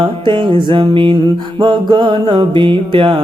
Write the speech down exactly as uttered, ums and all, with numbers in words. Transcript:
তে জমিন, ও গো নবী।